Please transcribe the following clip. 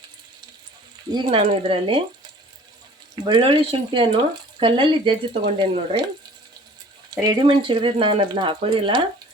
ಈಗ ನಾನು ಇದರಲ್ಲಿ ಬೆಳ್ಳುಳ್ಳಿ ಶುಂಠಿಯನ್ನು ಕಲ್ಲಲ್ಲಿ ಜಜ್ಜಿ ತೊಗೊಂಡೇನು ನೋಡ್ರಿ. ರೆಡಿಮೇಡ್ ಸಿಗತೈತೆ, ನಾನು ಅದನ್ನ ಹಾಕೋದಿಲ್ಲ.